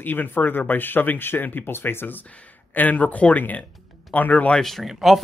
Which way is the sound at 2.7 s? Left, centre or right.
Left.